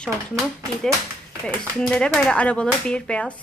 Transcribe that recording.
Şortunu giydi. Ve üstünde de böyle arabalı bir beyaz.